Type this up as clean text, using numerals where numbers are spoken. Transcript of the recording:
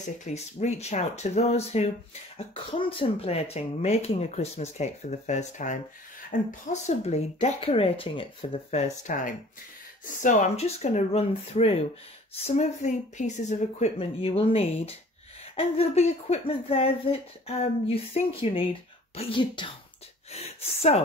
Basically reach out to those who are contemplating making a Christmas cake for the first time and possibly decorating it for the first time. So I'm just going to run through some of the pieces of equipment you will need, and there'll be equipment there that you think you need, but you don't. So